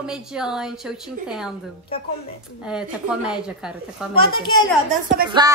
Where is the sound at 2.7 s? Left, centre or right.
Centre.